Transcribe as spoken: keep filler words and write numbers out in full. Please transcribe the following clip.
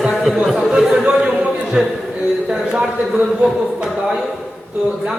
Taki moc. A to, co Lionio mówi, że y, te żarty głęboko wpadają, to dla